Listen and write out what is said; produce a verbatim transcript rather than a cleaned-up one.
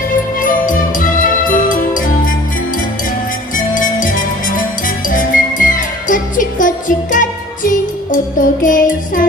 Kachi kachi kachi otoge.